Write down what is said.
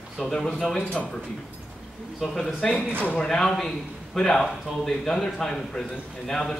So there was no income for people. So for the same people who are now being put out and told they've done their time in prison and now they're